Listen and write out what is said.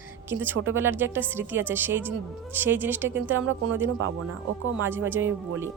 কিন্তু ছোটোবেলার যে একটা স্মৃতি আছে সেই জিনিসটা কিন্তু আমরা কোনোদিনও পাবো না। ওকেও মাঝে মাঝে আমি বলি।